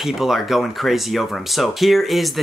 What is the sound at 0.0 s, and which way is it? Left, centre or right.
Speech, centre.